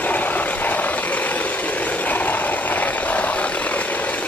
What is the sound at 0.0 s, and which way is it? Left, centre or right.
Vehicle, left.